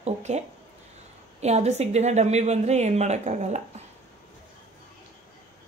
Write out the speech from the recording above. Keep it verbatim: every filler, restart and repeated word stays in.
Okay, ಯಾವುದು ಸಿಗದೇನೆ dummy ಬಂದರೆ ಏನು ಮಾಡೋಕ್ಕಾಗಲ್ಲ.